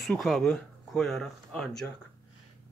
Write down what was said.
Su kabı koyarak ancak.